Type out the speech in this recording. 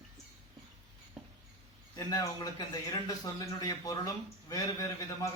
என்ன உங்களுக்கு இந்த இரண்டு சொல்லினுடைய பொருளும் வேறு வேறு விதமாக